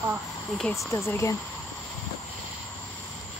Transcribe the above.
Off in case it does it again.